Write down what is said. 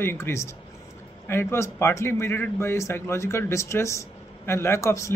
increased, and it was partly mediated by psychological distress and lack of sleep.